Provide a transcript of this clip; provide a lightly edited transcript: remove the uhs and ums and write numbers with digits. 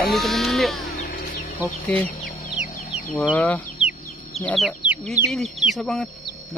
Ambil teman-teman yuk. Oke. Wah, ini ada. Widih, ini susah banget.